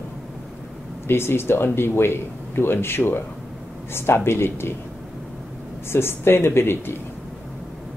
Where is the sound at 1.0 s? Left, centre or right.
Left.